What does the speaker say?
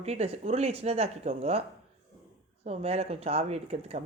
உருளி சின்னதாக்கிக்கோங்க. So மேலே கொஞ்சம் ஆவி அடிக்கிறதுக்கு.